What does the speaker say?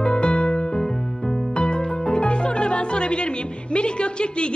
Bir soru da ben sorabilir miyim? Melih Gökçek'le ilgili.